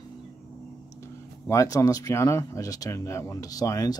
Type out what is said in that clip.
Lights on this piano, I just turned that one to silence.